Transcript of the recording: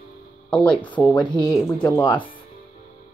A leap forward here with your life.